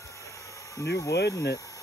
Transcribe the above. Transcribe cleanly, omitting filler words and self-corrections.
New wood, and it